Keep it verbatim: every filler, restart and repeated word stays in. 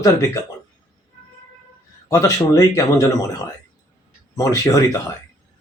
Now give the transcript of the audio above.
জুতার বিজ্ঞাপন। কথা শুনলেই কেমন যেন মনে হয়, মন শিহরিত হয়।